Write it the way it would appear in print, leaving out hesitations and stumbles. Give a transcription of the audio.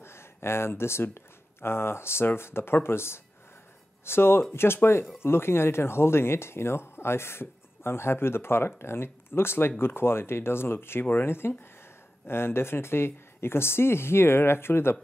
and this would serve the purpose. So just by looking at it and holding it, you know, I'm happy with the product, and it looks like good quality. It doesn't look cheap or anything. And definitely you can see here actually the